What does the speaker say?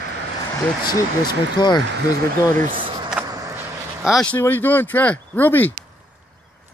That's it. That's my car. There's my daughter's. Ashley, what are you doing? Trey? Ruby!